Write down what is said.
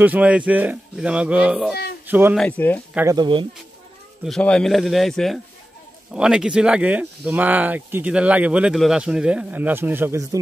সুষমা আইছে, আমাকে সুবর্ণা আইছে, কাকাতো বোন, তো সবাই মিলে দিলে আইছে। অনেক কিছু লাগে, তো মা কি কি লাগে বলে দিল রাসমণি রে, রাসমণি সব কিছু।